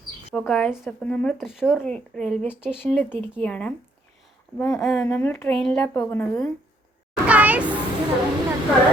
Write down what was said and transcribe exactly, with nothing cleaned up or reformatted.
അപ്പോൾ ഗായ്സ്, അപ്പോൾ നമ്മൾ തൃശ്ശൂർ റെയിൽവേ സ്റ്റേഷനിൽ എത്തിയിരിക്കുകയാണ്. അപ്പോൾ നമ്മൾ ട്രെയിനിലാണ് പോകുന്നത്. ഗൈസ്.